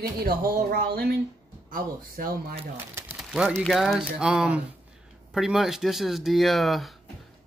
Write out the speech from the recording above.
You can eat a whole raw lemon, I will sell my dog. Well, you guys, pretty much this is the